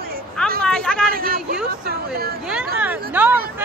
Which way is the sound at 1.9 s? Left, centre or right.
Right.